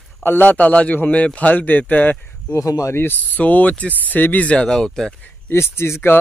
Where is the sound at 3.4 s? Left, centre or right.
Left.